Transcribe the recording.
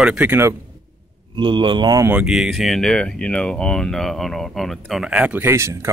Started picking up little lawnmower gigs here and there, you know, on an application.